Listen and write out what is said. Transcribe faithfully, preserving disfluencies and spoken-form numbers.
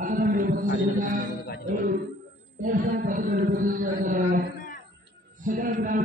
Second.